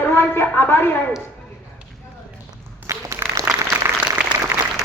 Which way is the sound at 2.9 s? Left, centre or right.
Right.